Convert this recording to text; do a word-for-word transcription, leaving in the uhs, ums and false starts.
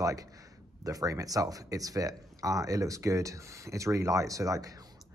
Like the frame itself, it's fit, uh, it looks good, it's really light. So like